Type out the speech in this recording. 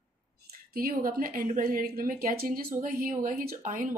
तो ये होगा अपने एंडोप्लाज्मिक रेटिकुलम में क्या चेंजेस होगा, ये होगा कि जो आयन।